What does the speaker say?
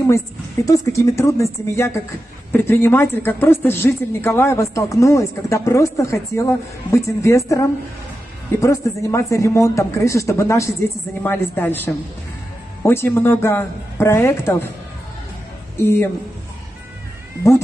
И то, с какими трудностями я как предприниматель, как просто житель Николаева столкнулась, когда просто хотела быть инвестором и просто заниматься ремонтом крыши, чтобы наши дети занимались дальше. Очень много проектов и.